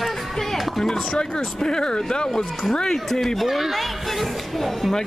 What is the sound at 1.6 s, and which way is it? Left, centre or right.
Speech, left.